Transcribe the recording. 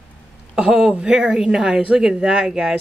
Oh, very nice. Look at that, guys.